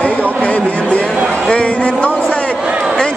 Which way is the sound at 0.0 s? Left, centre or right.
Left.